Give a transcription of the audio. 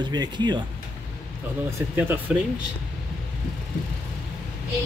Pode ver aqui, ó. Tá rodando a 70 frames.